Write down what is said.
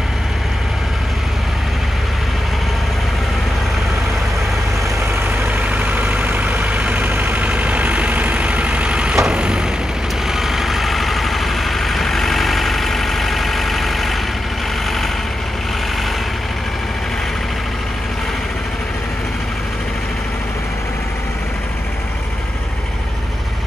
(no speech)